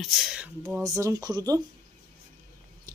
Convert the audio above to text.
Evet, boğazlarım kurudu.